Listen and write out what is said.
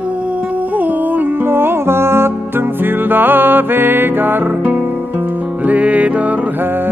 Moln och vattenfyllda vägar leder.